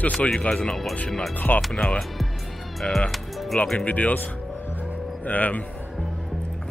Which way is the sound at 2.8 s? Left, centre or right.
Centre.